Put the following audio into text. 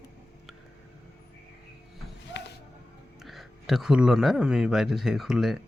এটা খুললো না, আমি বাইরে থেকে খুলে।